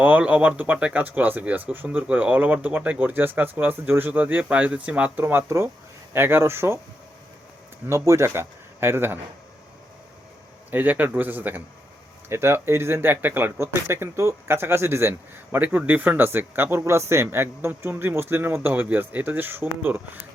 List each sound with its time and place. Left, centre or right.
0.0 s speech: centre
5.2 s speech: right
7.9 s speech: right
10.7 s speech: right